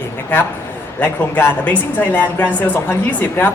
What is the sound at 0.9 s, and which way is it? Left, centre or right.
A woman's voice, left.